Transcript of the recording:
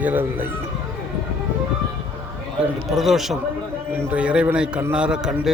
இயலவில்லை. இன்று பிரதோஷம். இன்று இறைவனை கண்ணார கண்டே.